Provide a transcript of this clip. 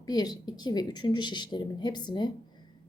1, 2 ve 3. şişlerimin hepsini.